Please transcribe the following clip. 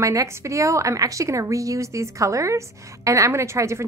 My next video, I'm actually going to reuse these colors and I'm going to try different